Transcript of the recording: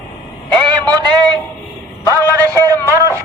এই মোদি বাংলাদেশের মানুষ।